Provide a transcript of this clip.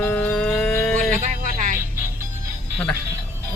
กดแล้วก็ให้พ่อทาย นั่นนะ